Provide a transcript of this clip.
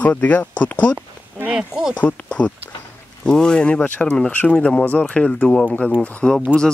خب دیگه قوت قوت؟ نه، قوت. قوت قوت. او یعنی بچه رو منخشو میده مازار خیلی دعا می‌کرد، گفت خدا بوز.